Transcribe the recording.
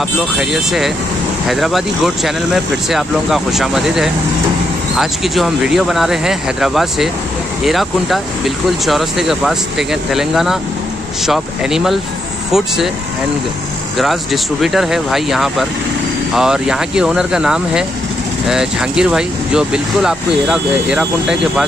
आप लोग खैरियत से है। हैदराबादी गोट चैनल में फिर से आप लोगों का खुशामदीद है। आज की जो हम वीडियो बना रहे हैं हैदराबाद से एराकुंटा बिल्कुल चौरस्ते के पास Telangana shop animal foods and grass distributor है भाई यहाँ पर। और यहाँ के ओनर का नाम है जहांगीर भाई, जो बिल्कुल आपको एराकुंटा के पास।